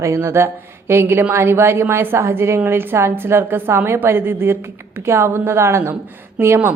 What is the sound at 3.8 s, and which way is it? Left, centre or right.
A woman's voice, right.